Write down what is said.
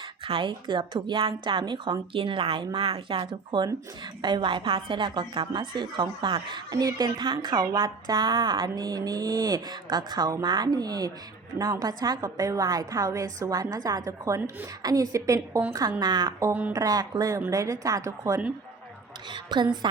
ขายเกือบทุกอย่างจ้า มีของกินหลายมากจ้าทุกคน ไปไหว้พระเสร็จแล้วก็กลับมาซื้อของฝาก อันนี้เป็นทางเข้าวัดจ้า อันนี้นี่ก็เข้ามานี่ น้องพัชชาก็ไปไหว้ท้าวเวสสุวรรณเนาะจ้าทุกคน อันนี้สิเป็นองค์ข้างหน้าองค์แรกเริ่มเลยเด้อจ้าทุกคน เพิ่น